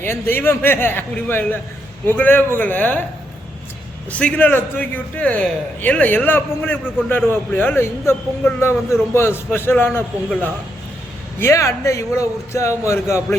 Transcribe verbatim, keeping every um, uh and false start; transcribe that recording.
என் தெய்வமே அப்படிமா இல்லை, புகழே புகழ சிக்னலை தூக்கி விட்டு இல்லை எல்லா பொங்கலையும் இப்படி கொண்டாடுவாப்பிலையா, இல்லை இந்த பொங்கல்லாம் வந்து ரொம்ப ஸ்பெஷலான பொங்கலா, ஏன் அண்ணன் இவ்வளோ உற்சாகமாக இருக்காப்புல?